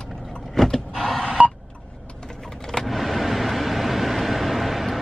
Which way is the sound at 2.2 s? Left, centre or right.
Centre.